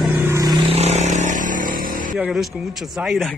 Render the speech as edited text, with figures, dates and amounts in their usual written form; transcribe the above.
Yo agradezco mucho, Zaira.